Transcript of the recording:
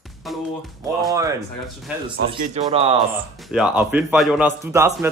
Hallo. Moin. Ist ja ganz schön hell, das Was geht, Jonas? Ja, auf jeden Fall, Jonas, du darfst mir